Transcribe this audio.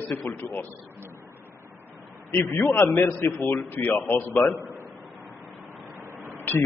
Merciful to us. If you are merciful to your husband, to